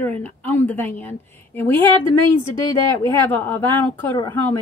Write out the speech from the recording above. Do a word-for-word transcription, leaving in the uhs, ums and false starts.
On the van. And we have the means to do that. We have a, a vinyl cutter at home.